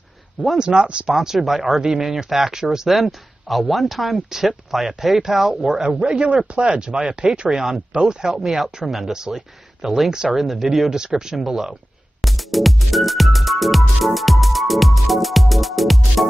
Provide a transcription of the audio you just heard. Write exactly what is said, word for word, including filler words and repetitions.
One's not sponsored by R V manufacturers, then a one-time tip via PayPal or a regular pledge via Patreon both help me out tremendously. The links are in the video description below.